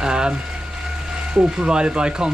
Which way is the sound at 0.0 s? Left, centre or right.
Centre.